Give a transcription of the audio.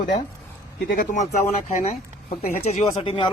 द्या की ते का तुम्हाला चावना खाय नाही, फक्त ह्याच्या जीवासाठी मी आलो.